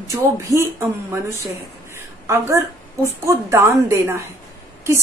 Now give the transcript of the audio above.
जो भी मनुष्य है, अगर उसको दान देना है, किसी।